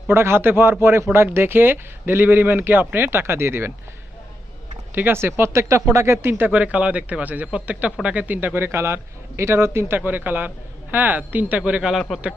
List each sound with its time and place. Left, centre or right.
0.1 s speech: right
4.9 s speech: right; by 12.0 s centre